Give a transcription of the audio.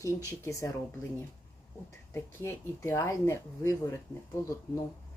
Кінчики зароблені. От таке ідеальне виворотне полотно.